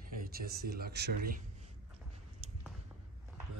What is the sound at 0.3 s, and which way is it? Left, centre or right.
Speech, right.